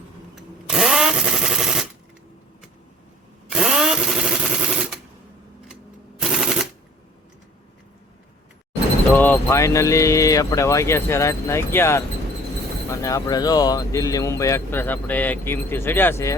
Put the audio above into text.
તો ફાઇનલી આપણે વાગ્યા છે રાતના 11 અને આપણે જો દિલ્હી મુંબઈ એક્સપ્રેસ આપણે કિમથી ચડ્યા છે.